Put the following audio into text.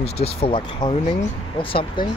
Just for like honing or something.